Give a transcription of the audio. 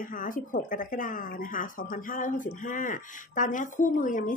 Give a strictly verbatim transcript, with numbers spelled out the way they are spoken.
นะคะ สิบหก กรกฎาคมนะคะ สองพันห้าร้อยหกสิบห้า ตอนนี้คู่มือยังไม่